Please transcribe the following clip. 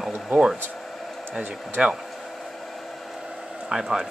Old boards, as you can tell. iPod.